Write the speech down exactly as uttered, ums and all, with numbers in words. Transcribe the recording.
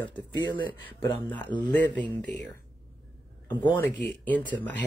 To feel it, but I'm not living there. I'm going to get into my